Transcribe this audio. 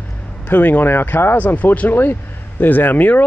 Pooing on our cars, unfortunately. There's our mural.